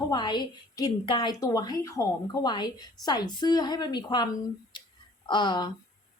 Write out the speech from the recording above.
าไว้กลิ่นกายตัวให้หอมเข้าไว้ ใส่เสื้อให้มันมีความ